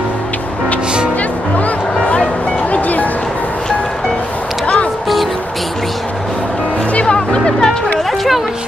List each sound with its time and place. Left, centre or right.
2.7 s music: left
7.2 s music: centre